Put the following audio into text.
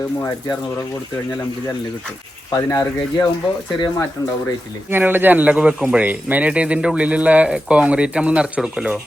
3600 കൊടുത്തു കഴിഞ്ഞാൽ നമുക്ക് ജനൽ കിട്ടും. 16 kg ആകുമ്പോൾ ചെറിയ മാറ്റം ഉണ്ടാവും റേറ്റിൽ. ഇങ്ങനെയുള്ള ജനലൊക്കെ വെക്കുമ്പോഴേ മെയിനായിട്ട് ഇതിന്റെ ഉള്ളിലുള്ള കോൺക്രീറ്റ് നമ്മൾ നിറച്ചു കൊടുക്കുമല്ലോ.